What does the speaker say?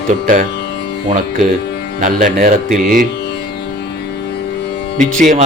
தொட்ட உனக்கு நல்ல நேரத்தில் நிச்சயமாக.